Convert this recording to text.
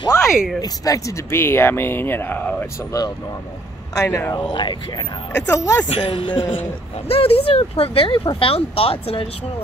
Why? Expected to be. I mean, you know, it's a little normal. I know. Like, you know. It's a lesson. No, these are very profound thoughts, and I just want to